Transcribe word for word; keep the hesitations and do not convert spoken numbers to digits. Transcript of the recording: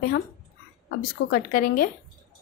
पे हम अब इसको कट करेंगे।